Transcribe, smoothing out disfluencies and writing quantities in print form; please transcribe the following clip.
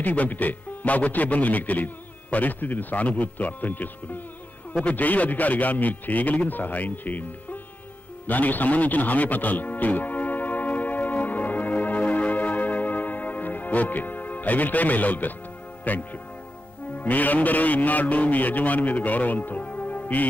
బయటికి పంపితే మాకు వచ్చే ఇబ్బందులు మీకు తెలియదు. పరిస్థితిని సానుభూతితో అర్థం చేసుకుని ఒక జైలు అధికారిగా మీరు చేయగలిగిన సహాయం చేయండి. దానికి సంబంధించిన హామీ పత్రాలు ఇవిగో. Okay, I will try my level best. Thank you. మీరందరూ ఇన్నాళ్ళు మీ యజమాని మీద గౌరవంతో ఈ